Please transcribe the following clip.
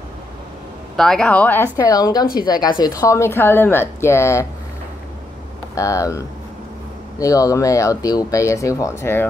大家好，SK 龍，今次就係介紹 Tomica Limit 嘅呢個咁嘅有吊臂嘅消防車咯。